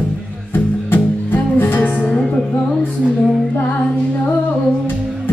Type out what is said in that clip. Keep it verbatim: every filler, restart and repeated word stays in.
And we're fixing up our bones so nobody knows.